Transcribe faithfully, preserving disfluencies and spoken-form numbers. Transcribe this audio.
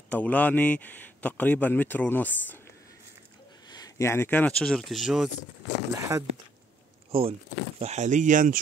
طولاني تقريبا متر ونص، يعني كانت شجرة الجوز لحد هون، فحاليا.